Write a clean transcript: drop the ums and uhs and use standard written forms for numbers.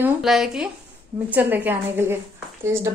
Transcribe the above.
हूँ कि मिक्सचर लेके आने के लिए, तो इस।